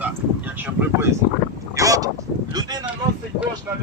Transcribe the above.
Якщо приблизно. І от людина носить, кожна.